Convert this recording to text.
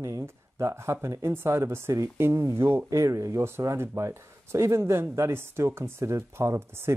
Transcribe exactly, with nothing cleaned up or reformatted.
That happen inside of a city in your area, you're surrounded by it. So even then, that is still considered part of the city.